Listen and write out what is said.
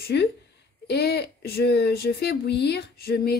Jus et je fais bouillir, je mets.